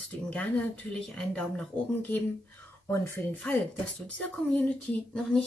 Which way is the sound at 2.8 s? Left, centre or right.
Centre.